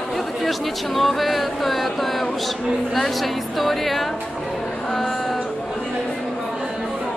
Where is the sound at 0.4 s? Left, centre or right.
Centre.